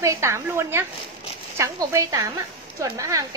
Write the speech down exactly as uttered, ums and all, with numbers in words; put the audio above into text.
vê tám luôn nhá. Trắng của vê tám ạ, chuẩn mã hàng.